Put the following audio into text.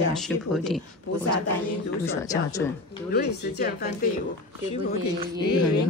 须菩提，菩萨当应如所教住。如理实践分第五。须菩提，于。